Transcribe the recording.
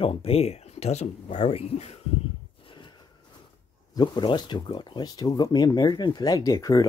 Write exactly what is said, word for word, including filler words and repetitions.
On bear, doesn't worry. Look what I still got. I still got my American flag there, crude.